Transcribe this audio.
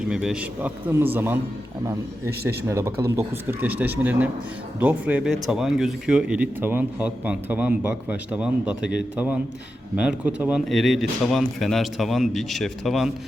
25. Baktığımız zaman hemen eşleşmelere bakalım. 9.40 eşleşmelerine. Dof RB tavan gözüküyor. Elit tavan, Halkbank tavan, Bakvaş tavan, Datagate tavan, Merko tavan, Ereğli tavan, Fener tavan, Big Chef tavan.